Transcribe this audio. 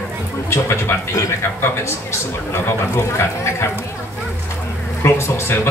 ช่วงปัจจุบันนี้นะครับก็เป็นสองส่วนเราก็มาร่วมกันนะครับ กรมส่งเสริม